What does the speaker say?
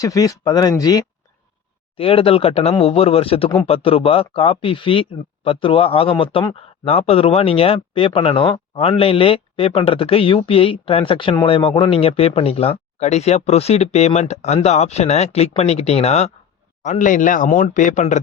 Fees 15, தேடுதல் கட்டணம் ஒவ்வொரு வருஷத்துக்கும் 10 ரூபா, காப்பி ஃபீ 10 ரூபா, ஆக மொத்தம் 40 ரூபா நீங்கள் பே பண்ணணும். ஆன்லைன்லேயே பே பண்ணுறதுக்கு யூபிஐ டிரான்சாக்ஷன் மூலயமா கூட நீங்கள் பே பண்ணிக்கலாம். கடைசியாக ப்ரொசீடு பேமெண்ட் அந்த ஆப்ஷனை கிளிக் பண்ணிக்கிட்டிங்கன்னா ஆன்லைனில் அமௌண்ட் பே பண்ணுறது.